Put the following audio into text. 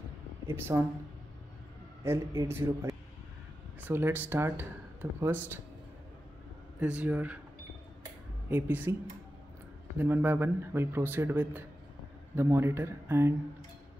Epson L805. So let's start. The first is your APC. Then one by one we'll proceed with the monitor and